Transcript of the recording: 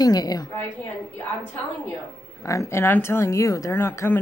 At you. Right hand. I'm telling you. I'm telling you, they're not coming.